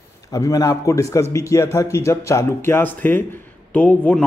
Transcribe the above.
अभी मैंने आपको डिस्कस भी किया था कि जब चालुक्यास थे तो वो